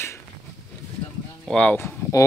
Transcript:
Wow.